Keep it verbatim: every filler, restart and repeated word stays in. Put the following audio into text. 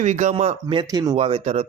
વીઘામાં મેથીનું વાવેતર હતું.